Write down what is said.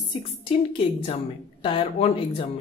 16 के एग्जाम में, tyre 1 exam में।